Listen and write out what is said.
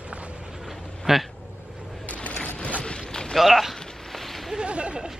Hey. Ah.